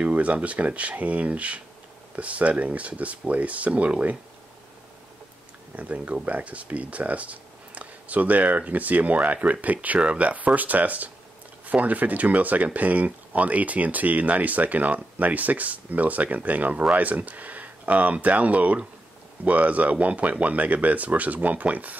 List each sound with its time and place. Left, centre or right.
0.0 s speech: right
5.8 s speech: right